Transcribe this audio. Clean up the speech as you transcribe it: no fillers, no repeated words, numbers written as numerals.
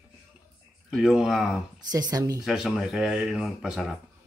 Yung Sesame. Sesame, kaya yun ang pasarap.